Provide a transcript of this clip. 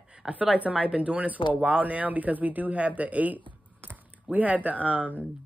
I feel like somebody's been doing this for a while now because we do have the 8. We had the